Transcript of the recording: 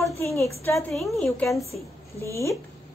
Thing, extra thing you can see, lip.